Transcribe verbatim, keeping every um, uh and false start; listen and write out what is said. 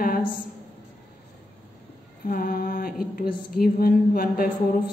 Class, uh, it was given one by four of.